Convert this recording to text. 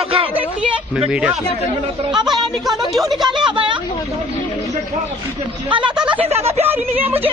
देखती है। मैं मीडिया से। अबाया निकालो, क्यों निकाले अबाया? अल्लाह ताला से ज्यादा प्यारी नहीं है मुझे।